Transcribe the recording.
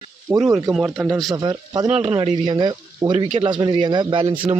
ஒரு ஓவருக்கு Marthandam suffer 14 run ஆடி இருக்காங்க. ஒரு விக்கெட் லாஸ் பண்ணியிருக்காங்க. பேலன்ஸ்.